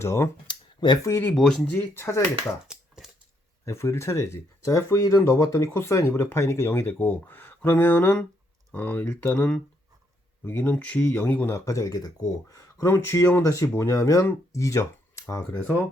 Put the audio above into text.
그럼 F1이 무엇인지 찾아야겠다. F1을 찾아야지. 자, F1은 넣어봤더니 코사인 2분의 파이니까 0이 되고, 그러면은 일단은 여기는 G0이구나까지 알게 됐고, 그러면 G0은 다시 뭐냐면 2죠. 아, 그래서